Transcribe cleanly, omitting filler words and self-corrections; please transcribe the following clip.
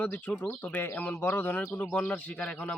নদী ছোট, তবে এমন বড় ধরনের কোনো বন্যার শিকার এখন।